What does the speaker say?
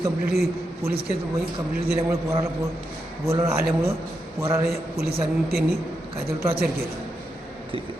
Complete police केस complete दिल्यामुळे पोराला बोलावून आल्यामुळं पोराला पोलिसांनी त्यांनी काहीतरी टॉर्चर केलं. ठीक आहे.